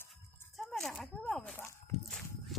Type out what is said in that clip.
ธรรมดาคือเว้าไปปะ